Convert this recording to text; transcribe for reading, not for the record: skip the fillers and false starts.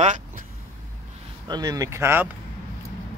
Back and in the cab.